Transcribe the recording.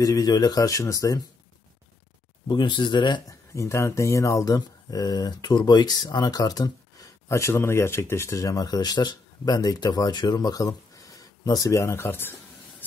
Bir video ile karşınızdayım. Bugün sizlere internetten yeni aldığım Turbo X anakartın açılımını gerçekleştireceğim arkadaşlar. Ben de ilk defa açıyorum. Bakalım nasıl bir anakart.